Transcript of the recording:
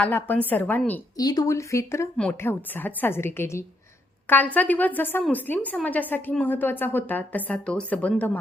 काल आपण सर्वांनी ईद उल फित्र मोठ्या उत्साहात साजरी केली. कालचा दिवस जसा मुस्लिम समाजासाठी महत्त्वाचा होता, तसा तो सबंध.